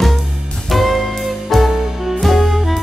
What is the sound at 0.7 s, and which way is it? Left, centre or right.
Music, centre.